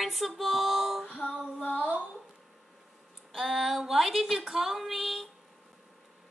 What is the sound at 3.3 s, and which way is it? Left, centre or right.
A woman's voice, centre.